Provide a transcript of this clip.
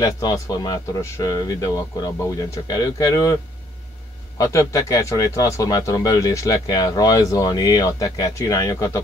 Lesz transzformátoros videó, akkor abba ugyancsak előkerül. Ha több tekercs van egy transzformátoron belül és le kell rajzolni a tekercs irányokat,